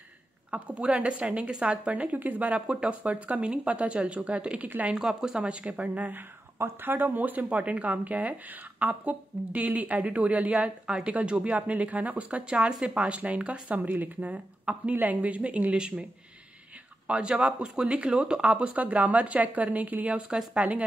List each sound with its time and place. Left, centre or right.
0.5 s speech: right
4.6 s speech: right
4.9 s speech: centre; by 6.2 s right
6.6 s speech: right
17.1 s speech: right